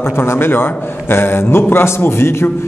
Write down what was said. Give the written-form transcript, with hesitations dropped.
Para tornar melhor. No próximo vídeo.